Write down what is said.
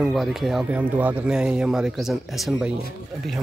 मुबारक है। यहाँ पे हम दुआ करने आए हैं। ये हमारे कज़न एहसन भाई हैं। अभी हम।